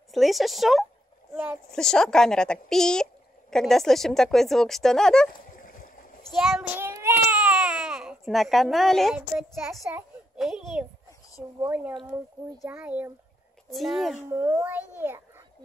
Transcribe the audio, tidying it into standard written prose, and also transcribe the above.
Слышишь шум? Нет. Слышала, камера так пи. Когда слышим такой звук, что надо? Всем привет! На канале Саша и Лив. Сегодня мы гуляем Где? На море.